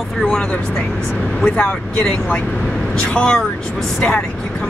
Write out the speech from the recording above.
Through one of those things without getting like charged with static. You come